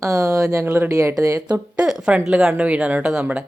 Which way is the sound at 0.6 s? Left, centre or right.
Right.